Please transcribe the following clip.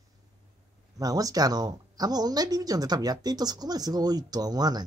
まあ、もしくはあんまオンラインディビジョンで多分やってるとそこまですごい多いとは思わない。